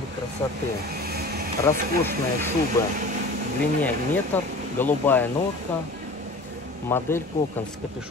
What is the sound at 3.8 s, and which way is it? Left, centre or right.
Speech, centre.